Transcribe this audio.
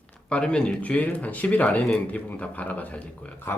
빠르면 일주일, 한 10일 안에는 대부분 다 발화가 잘 될 거예요.